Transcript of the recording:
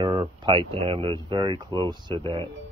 Pipe diameter is very close to that.